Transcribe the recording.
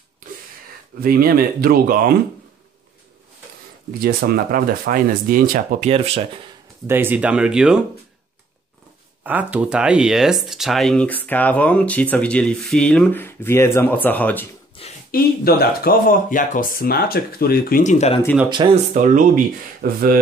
Wyjmiemy drugą, gdzie są naprawdę fajne zdjęcia. Po pierwsze Daisy Domergue, a tutaj jest czajnik z kawą. Ci, co widzieli film, wiedzą, o co chodzi. I dodatkowo, jako smaczek, który Quentin Tarantino często lubi w